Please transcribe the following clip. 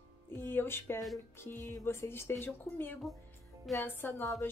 E eu espero que vocês estejam comigo nessa nova